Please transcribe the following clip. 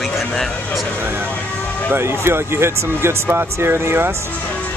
Weekend there. So. Yeah. But you feel like you hit some good spots here in the U.S.?